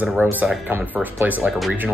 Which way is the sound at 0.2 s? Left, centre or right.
Right.